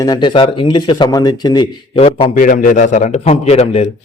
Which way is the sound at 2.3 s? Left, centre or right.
Left.